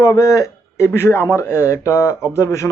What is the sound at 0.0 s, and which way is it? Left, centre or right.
Speech, left.